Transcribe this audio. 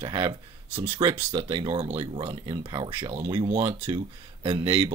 To have some scripts that they normally run in PowerShell, and we want to enable